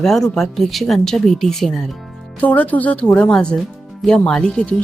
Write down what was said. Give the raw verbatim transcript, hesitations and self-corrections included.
नव्या रूपात प्रेक्षकांच्या भेटीस येणार आहे. थोडं तुझं थोडं माझं या मालिकेतून.